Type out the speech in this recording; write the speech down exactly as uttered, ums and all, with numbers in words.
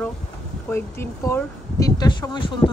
কয়েকদিন পর তিনটার সময় সন্ধ্যা।